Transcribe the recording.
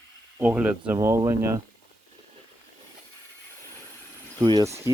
Огляд замовлення. Туя Схід.